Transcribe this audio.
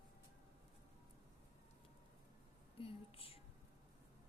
3.